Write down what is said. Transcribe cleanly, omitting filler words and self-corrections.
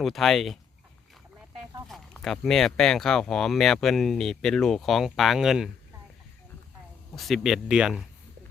อุทัย กับแม่แป้งข้าวหอม กับแม่แป้งข้าวหอมแม่เพิ่นนี่เป็นลูกของป๋าเงิน ใช่ค่ะเงินไทย 11 เดือน